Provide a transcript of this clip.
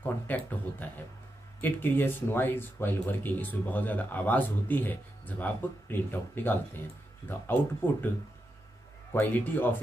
Contact होता है। It creates noise while working, इसमें बहुत ज़्यादा आवाज़ होती है जब आप प्रिंट आउट निकालते हैं। The output quality of